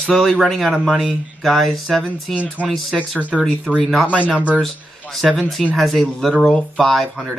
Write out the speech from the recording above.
Slowly running out of money, guys. 17, 26, or 33. Not my numbers. 17 has a literal 500.